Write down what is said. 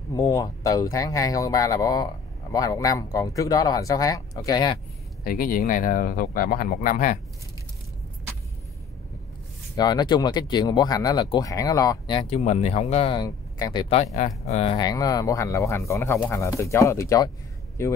Mua từ tháng 2 2023 là bảo hành 1 năm, còn trước đó là bảo hành 6 tháng. Ok ha. Thì cái chuyện này là thuộc là bảo hành 1 năm ha. Rồi nói chung là cái chuyện mà bảo hành đó là của hãng nó lo nha, chứ mình thì không có can thiệp tới. Hãng nó bảo hành là bảo hành, còn nó không bảo hành là từ chối là từ chối. Chứ.